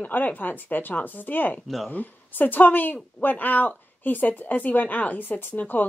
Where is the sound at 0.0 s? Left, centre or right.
Left.